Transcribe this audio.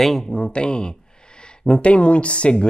Não tem muito segredo.